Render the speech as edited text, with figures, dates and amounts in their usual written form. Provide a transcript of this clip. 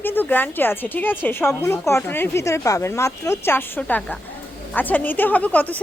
কিন্তু গ্যারান্টি আছে, ঠিক আছে? সবগুলো কটনের ভিতরে পাবেন মাত্র 400 টাকা। আচ্ছা, নিতে হবে কত?